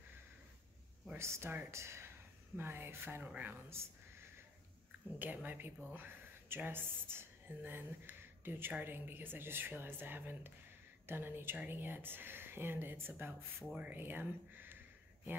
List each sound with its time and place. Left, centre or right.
1.1 s speech: right
3.7 s a sound: right
5.2 s a woman's voice: right